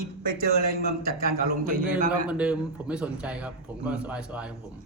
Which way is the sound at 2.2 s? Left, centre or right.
Centre.